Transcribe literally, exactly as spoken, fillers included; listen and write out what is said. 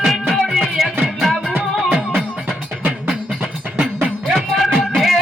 ચોરીએ ઝુલાવું. એ મારું.